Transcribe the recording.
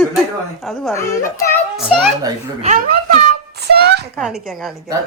അത് പറയൂല. കാണിക്കാം കാണിക്കാം.